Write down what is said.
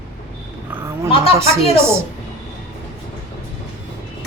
আমার মাথা ফাটিয়ে দেবো।